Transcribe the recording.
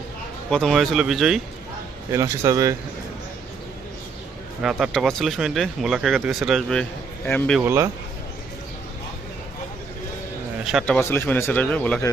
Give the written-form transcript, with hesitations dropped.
প্রথম হয়েছিল বিজয়ী। এই লঞ্চটি ছাড়বে রাত 8টা 45 মিনিটে। ভোলা খেয়াঘাট থেকে সেটা আসবে MB ভোলা। 7টা 45 মিনিটে সেটা আসবে ভোলা।